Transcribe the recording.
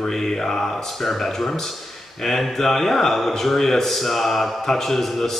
Three spare bedrooms. And yeah, luxurious touches in this.